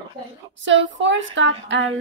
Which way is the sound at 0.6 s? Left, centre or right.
Right.